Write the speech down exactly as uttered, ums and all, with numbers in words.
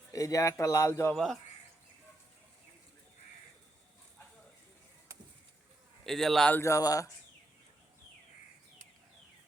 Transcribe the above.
এই যে একটা লাল জবা, এই যে লাল জবা।